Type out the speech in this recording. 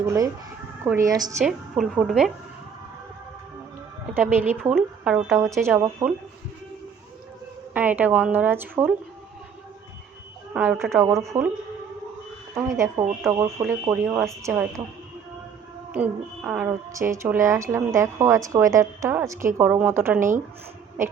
এগুলোই কড়ি আসছে, ফুল ফুটবে। এটা বেলি ফুল, আর ওটা হচ্ছে জবা ফুল, আর এটা গন্ধরাজ ফুল, আর ওটা টগর ফুল। ওই দেখো টগর ফুলে কড়িও আসছে হয়তো। আর হচ্ছে চলে আসলাম। দেখো আজকে ওয়েদারটা, আজকে গরম অতটা নেই।